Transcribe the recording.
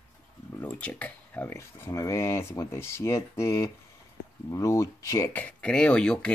Blue check. A ver, déjame ver. 57. Blue check. Creo yo que.